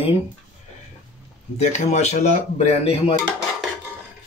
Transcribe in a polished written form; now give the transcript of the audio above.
देखें माशाल्लाह बिरयानी हमारी।